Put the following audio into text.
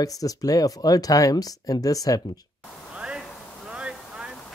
Display of all times, and this happened. 3, 2, 1.